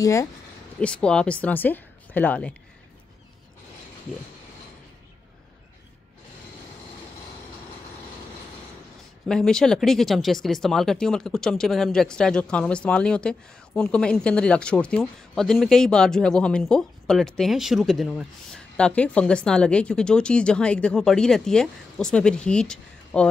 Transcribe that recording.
है, इसको आप इस तरह से फैला लें। ये मैं हमेशा लकड़ी के चमचे इसके लिए इस्तेमाल करती हूँ, बल्कि कुछ चमचे में हम जो एक्स्ट्रा है जो खानों में इस्तेमाल नहीं होते उनको मैं इनके अंदर ही रख छोड़ती हूँ। और दिन में कई बार जो है वो हम इनको पलटते हैं शुरू के दिनों में, ताकि फंगस ना लगे, क्योंकि जो चीज़ जहाँ एक दफ़ा पड़ी रहती है उसमें फिर हीट और।